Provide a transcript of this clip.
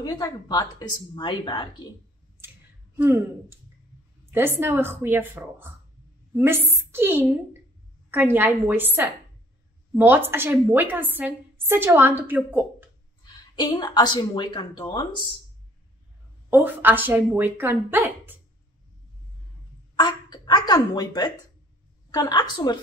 Weet ek wat is my werkie? Dis nou 'n goeie vraag. Miskien kan jy mooi sing. Maats, as jy mooi kan sing, sit jou hand op jou kop. En as jy mooi kan dans? Of as jy mooi kan bid. Ek kan mooi bid. Kan ek sommer